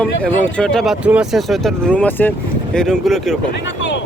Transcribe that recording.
এবং 6টা বাথরুম আছে, 6টা রুম আছে। এই রুমগুলো কীরকম?